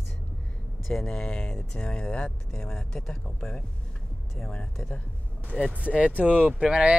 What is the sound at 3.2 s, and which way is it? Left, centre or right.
Speech, left.